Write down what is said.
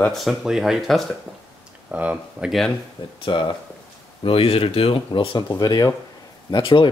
That's simply how you test it. Again, it's real easy to do, real simple video. And that's really